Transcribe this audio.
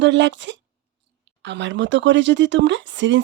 লাগছে। আমার মতো করে যদি তোমরা সিরিঞ্জ।